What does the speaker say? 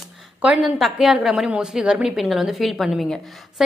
குழந்தை வந்து தக்கையாக இருக்கிற மாதிரி மோஸ்ட்லி கர்ப்பிணி பெண்கள் வந்து ஃபீல் பண்ணுவீங்க.